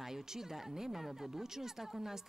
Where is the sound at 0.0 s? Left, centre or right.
Centre.